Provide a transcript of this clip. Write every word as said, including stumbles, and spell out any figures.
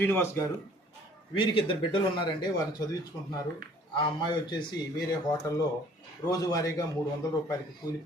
శ్రీనివాస్ గారు. వీరికి ఇద్దరు బిడ్డలు ఉన్నారండి. వారిని చదివించుకుంటున్నారు. ఆ అమ్మాయి వచ్చేసి వేరే హోటల్లో రోజువారీగా మూడు వందల రూపాయలకి కూలి.